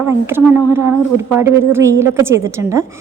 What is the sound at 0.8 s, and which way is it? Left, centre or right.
Speech, right.